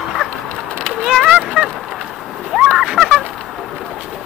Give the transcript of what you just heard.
Yeah. Yeah.